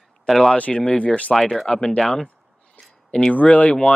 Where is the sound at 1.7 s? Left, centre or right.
Centre.